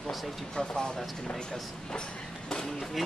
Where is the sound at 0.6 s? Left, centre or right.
Centre.